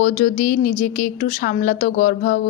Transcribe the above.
ও যদি নিজেকে একটু সামলাতো। গর্ভাবস্থায়।